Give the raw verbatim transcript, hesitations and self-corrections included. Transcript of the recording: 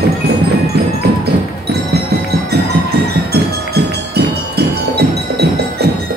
(no speech)